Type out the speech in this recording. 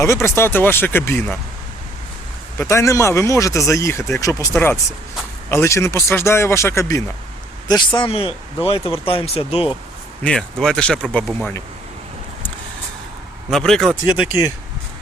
А ви представте, ваша кабіна. Питань нема, ви можете заїхати, якщо постаратися. Але чи не постраждає ваша кабіна? Те ж саме, давайте вертаємося до. Ні, давайте ще про бабу Маню. Наприклад, є такі.